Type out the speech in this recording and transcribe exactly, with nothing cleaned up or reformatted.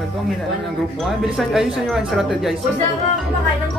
Ito ang hina naman ng group one. Bilisan, ayusin nyo ang strategize. Basta ka kumakain ng.